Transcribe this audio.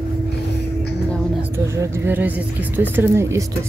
Да, у нас тоже две розетки с той стороны и с той.